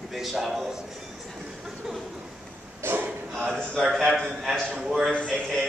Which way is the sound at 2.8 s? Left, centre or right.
Right.